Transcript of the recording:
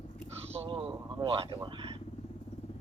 โอ้ มั่วจังวะ